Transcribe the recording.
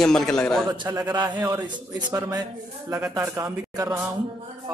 बन के लग रहा है। बहुत अच्छा लग रहा है और इस पर मैं लगातार काम भी कर रहा हूँ।